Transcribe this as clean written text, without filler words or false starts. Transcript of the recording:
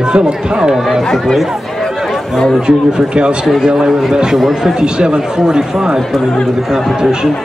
Philip Powell at the break. Now the junior for Cal State LA with a best of 157.45 coming into the competition.